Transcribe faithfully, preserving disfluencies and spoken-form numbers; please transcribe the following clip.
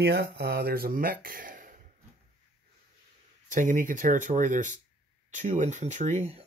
Uh, there's a mech. Tanganyika Territory, there's two infantry.